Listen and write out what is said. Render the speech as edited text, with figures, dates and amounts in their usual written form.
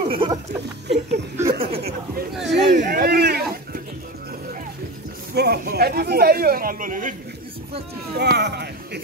Ẹ ti sísẹ yìí o.